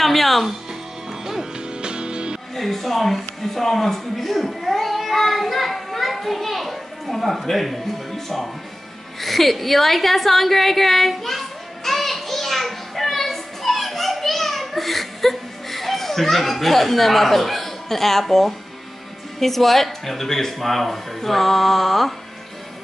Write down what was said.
Yum, yum. Yeah, you saw him. You saw him on Scooby-Doo. Not today. Well, not today, maybe, but you saw him. You like that song, Gray Gray? Yes, and there was 10 of them. Cutting them up an apple. He's what? He had the biggest smile on his face. Aww.